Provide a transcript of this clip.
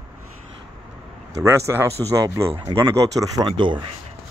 The rest of the house is all blue. I'm gonna go to the front door.